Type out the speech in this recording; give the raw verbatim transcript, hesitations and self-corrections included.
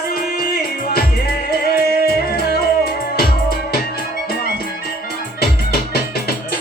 મારી વાજે.